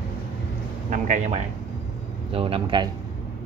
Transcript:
5 cây nha bạn. Rồi 5 cây.